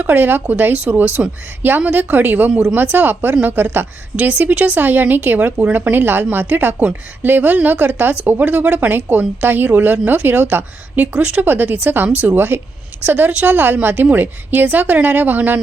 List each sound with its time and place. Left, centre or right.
0.0 s a woman's voice: right